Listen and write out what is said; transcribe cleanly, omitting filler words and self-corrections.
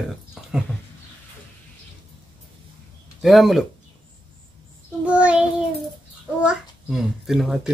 తినమ్ములు. తిను.